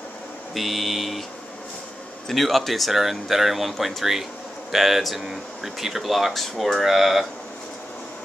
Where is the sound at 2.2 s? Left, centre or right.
Centre.